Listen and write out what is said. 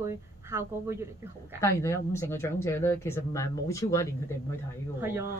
效果會越嚟越好㗎。但係原來有50%嘅長者咧，其實唔係冇超過一年佢哋唔去睇嘅喎。係啊。